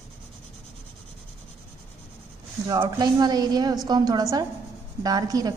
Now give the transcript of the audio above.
जो आउटलाइन वाला एरिया है उसको हम थोड़ा सा डार्क ही रखें।